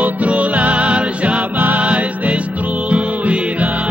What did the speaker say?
Outro lar jamais destruirá.